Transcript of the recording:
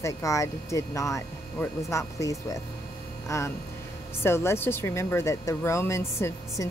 That God did not, or was not pleased with. So let's just remember that the Roman